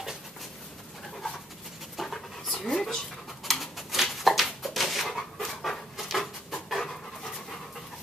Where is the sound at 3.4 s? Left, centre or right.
Centre.